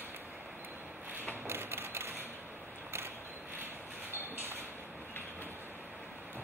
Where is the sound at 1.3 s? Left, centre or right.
Right.